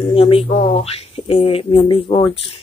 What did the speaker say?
Mi amigo.